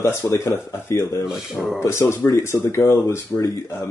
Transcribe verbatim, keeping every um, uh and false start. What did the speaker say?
That's what they kind of, I feel they're like, Sure. Oh. But so it's really, so the girl was really um,